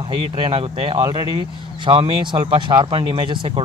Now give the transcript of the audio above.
High train ಆಗುತ್ತೆ. Already Shami ಸ್ವಲ್ಪ sharp and ಇಮೇಜಸ್ಸೇ.